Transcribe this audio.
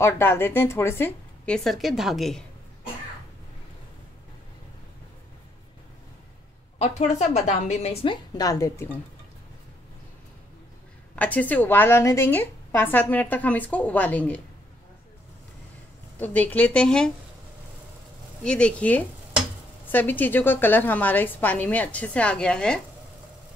और डाल देते हैं थोड़े से केसर के धागे और थोड़ा सा बादाम भी मैं इसमें डाल देती हूँ। अच्छे से उबाल आने देंगे, 5-7 मिनट तक हम इसको उबालेंगे। तो देख लेते हैं, ये देखिए सभी चीज़ों का कलर हमारा इस पानी में अच्छे से आ गया है।